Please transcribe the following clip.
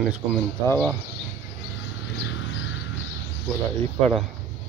Les comentaba, por ahí para